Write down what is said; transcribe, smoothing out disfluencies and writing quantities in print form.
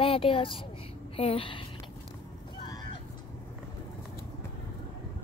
Hvad er det også?